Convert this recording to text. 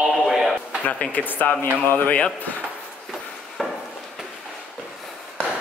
All the way up. Nothing could stop me, I'm all the way up.